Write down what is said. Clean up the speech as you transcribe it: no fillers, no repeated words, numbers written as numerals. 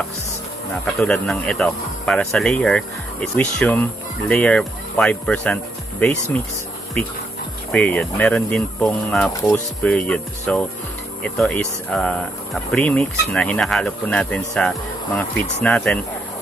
Na katulad ng ito. Para sa layer is Wisium Layer 5% base mix peak period. Meron din pong post period. So ito is a premix na hinahalo po natin sa mga feeds natin.